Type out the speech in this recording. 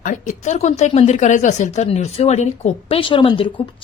आणि इतर कोणतं एक मंदिर करायचं असेल तर नृसिंहवाडी आणि कोपेश्वर मंदिर खूप.